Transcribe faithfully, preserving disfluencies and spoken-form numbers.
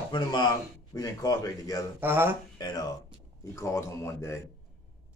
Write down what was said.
A friend of mine, we was incarcerated together. Uh huh. And uh, he called him one day.